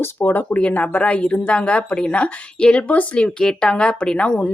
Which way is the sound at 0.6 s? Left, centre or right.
Left.